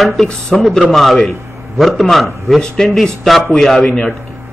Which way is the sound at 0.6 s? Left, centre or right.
Centre.